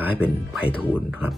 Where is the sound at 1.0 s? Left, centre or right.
Centre.